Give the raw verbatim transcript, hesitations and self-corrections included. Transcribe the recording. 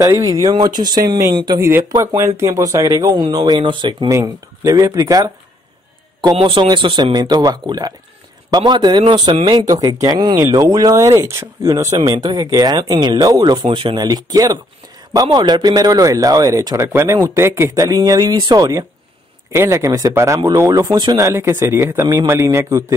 Está dividido en ocho segmentos y después con el tiempo se agregó un noveno segmento. Les voy a explicar cómo son esos segmentos vasculares. Vamos a tener unos segmentos que quedan en el lóbulo derecho y unos segmentos que quedan en el lóbulo funcional izquierdo. Vamos a hablar primero de los del lado derecho. Recuerden ustedes que esta línea divisoria es la que me separa ambos lóbulos funcionales, que sería esta misma línea que ustedes